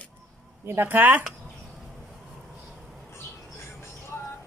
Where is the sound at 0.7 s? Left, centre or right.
Right.